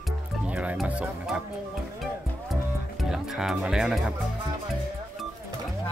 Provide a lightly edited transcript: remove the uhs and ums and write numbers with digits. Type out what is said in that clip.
มีอะไรมาส่งนะครับ มีหลังคามาแล้วนะครับ